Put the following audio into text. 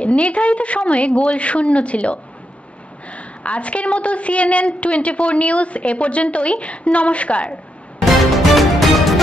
নির্ধারিত সময়ে গোল শূন্য ছিল। আজকের মতো CNN 24 news এ পর্যন্তই। নমস্কার।